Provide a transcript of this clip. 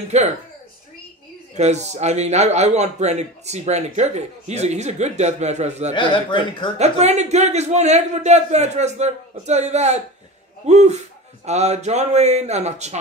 Kirk. Because, I mean, I want Brandon Kirk. He's a good deathmatch wrestler. That Brandon Kirk. That Brandon Kirk is one heck of a deathmatch wrestler. I'll tell you that. Woof. John Wayne, not John.